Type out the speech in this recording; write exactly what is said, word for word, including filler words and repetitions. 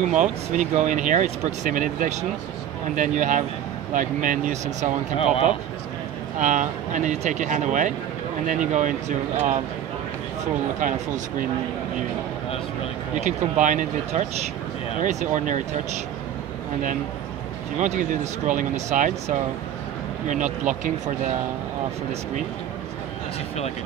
Modes. When you go in here, it's proximity detection, and then you have like menus and so on can pop Oh, wow. up. Uh, and then you take your hand away, and then you go into uh, full kind of full screen viewing. That's really cool. You can combine it with touch. Yeah. There is the ordinary touch, and then if you want, you can do the scrolling on the side, so you're not blocking for the uh, for the screen. Makes you feel like a